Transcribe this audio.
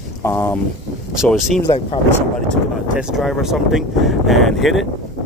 So it seems like probably somebody took it on a test drive or something and hit it.